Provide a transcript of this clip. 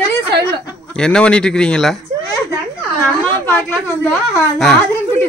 என்ன பண்ணிட்டு இருக்கிறீங்களா? அம்மா பார்க்கலாம்னு வந்தோம். ஆதிரன் குட்டி.